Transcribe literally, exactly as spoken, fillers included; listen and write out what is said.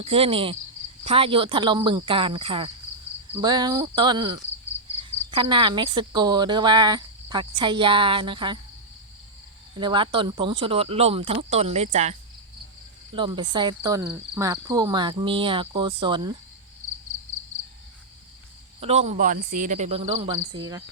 คือนี่พายุถล่มบึงกาฬค่ะ เบื้องต้นคะน้าเม็กซิโกหรือว่าผักชายานะคะ หรือว่าต้นผงชูรสล่มทั้งต้นเลยจ้ะล่มไปใส่ต้นหมากผู้หมากเมียโกศลโรงบอนสีเดี๋ยวไปเบิ่งโรงบอนสีกัน